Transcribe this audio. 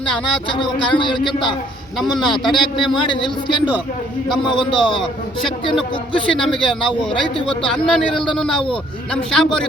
ಅನಾಚಕ ಕಾರಣ ಹೇಳ್ಕೊಂತ ನಮ್ಮನ್ನು ತಡೆಯಾಜ್ಞೆ ಮಾಡಿ ನಿಲ್ಲಿಸ್ಕೊಂಡು ನಮ್ಮ ಒಂದು ಶಕ್ತಿಯನ್ನು ಕುಗ್ಗಿಸಿ ನಮಗೆ ನಾವು ರೈತರು ಇವತ್ತು ಅನ್ನ ನೀರಿಲ್ದನು ನಾವು ನಮ್ಮ ಶಾಪ್ ಅವ್ರಿಗೆ.